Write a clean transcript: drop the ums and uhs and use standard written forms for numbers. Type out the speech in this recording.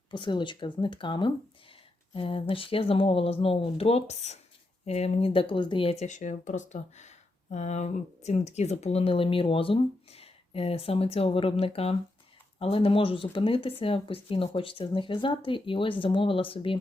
Посилочка з нитками. Значить, я замовила знову Drops. Мені деколи здається, що я просто ці нитки заполонили мій розум саме цього виробника. Але не можу зупинитися, постійно хочеться з них в'язати. І ось замовила собі.